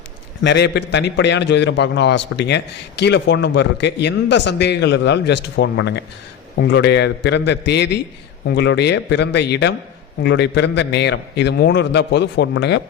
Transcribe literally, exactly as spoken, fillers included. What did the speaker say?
நிறைய பேர் தனிப்படையான ஜோதிடம் பார்க்கணும் ஆசைப்பட்டீங்க. கீழே ஃபோன் நம்பர் இருக்குது. எந்த சந்தேகங்கள் இருந்தாலும் ஜஸ்ட் ஃபோன் பண்ணுங்கள். உங்களுடைய பிறந்த தேதி, உங்களுடைய பிறந்த இடம், உங்களுடைய பிறந்த நேரம், இது மூணு இருந்தால் போதும், ஃபோன் பண்ணுங்கள்.